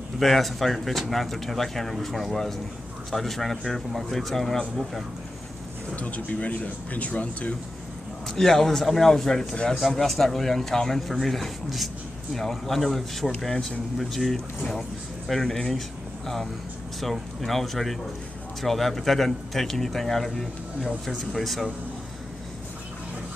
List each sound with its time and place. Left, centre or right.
0.2 s speech: centre
5.9 s speech: left
8.3 s speech: centre
17.0 s speech: centre